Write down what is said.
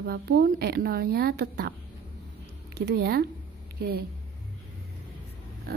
Apapun E0-nya tetap. Gitu ya. Oke.